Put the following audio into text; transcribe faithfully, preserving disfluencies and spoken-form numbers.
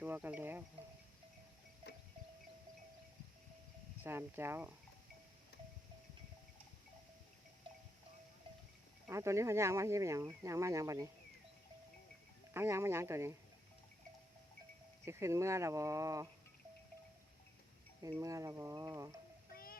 ตัวกันแล้ว สามเจ้า เอาตัวนี้เขาย่างมาที่เป็นหยังย่างมาหยังบัดนี้ เอาย่างมาหยังตัวนี้ สิขึ้นเมื่อละบอ ขึ้นเมื่อละบอ